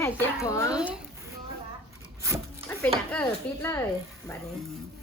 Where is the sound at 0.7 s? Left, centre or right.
Centre.